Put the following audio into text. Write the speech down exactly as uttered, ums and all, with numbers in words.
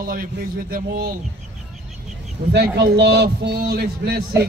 Allah be pleased with them all. We thank Allah for all His blessings.